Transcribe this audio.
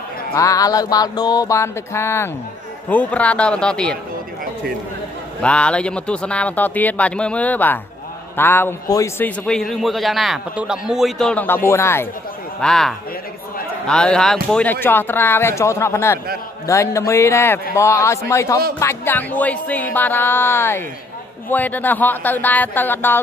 បាទឥឡូវបាល់ដូបានទៅខាងធូប្រាដឺបន្តទៀត។ បាទឥឡូវយើងមកទស្សនាបន្តទៀត។ បាទមើលមើល បាទតើបំពុយស៊ីសវីឬមួយក៏យ៉ាងណា? បន្ទុក11ទល់នឹង14ហើយ។ បាទហើយបំពុយនេះចោះត្រាវាចូលថ្នាក់ផនិតដេញតមីណែបឲ្យស្មីធំបាច់យ៉ាងមួយស៊ីបាត់ហើយ។ វេទនៅហក់ទៅដែរទៅអត់ដល់។